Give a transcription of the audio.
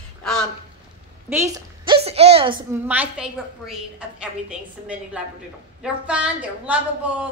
This is my favorite breed of everything, it's the mini Labradoodle. They're fun, they're lovable,